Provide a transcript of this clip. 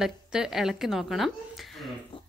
എടുത്ത് ഇളക്കി നോക്കണം.